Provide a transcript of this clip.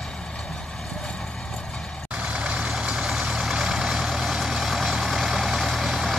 (no speech)